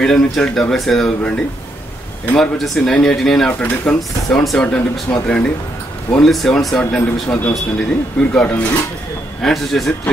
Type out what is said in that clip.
Medium నుంచి double X available అండి. MRP వచ్చేసి 989, after discount 779 rupees మాత్రమే అండి. ఓన్లీ 779 రూపీస్ మాత్రమే వస్తుంది. ఇది ప్యూర్ కాటన్. ఇది హ్యాండ్స్ వచ్చేసి.